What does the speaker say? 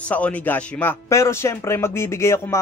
sa Onigashima. Pero syempre magbibigay ako mga